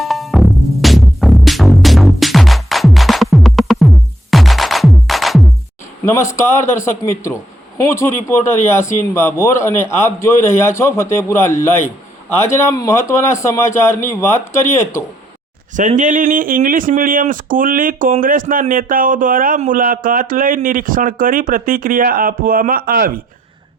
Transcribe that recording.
નમસ્કાર દર્શક મિત્રો, હું છું રિપોર્ટર યાસીન ભાભોર અને આપ જોઈ રહ્યા છો ફતેપુરા લાઈવ. આજના મહત્વના સમાચારની વાત કરીએ તો સંજેલીની ઇંગ્લિશ મીડિયમ સ્કૂલની કોંગ્રેસના નેતાઓ દ્વારા મુલાકાત લઈ નિરીક્ષણ કરી પ્રતિક્રિયા આપવામાં આવી.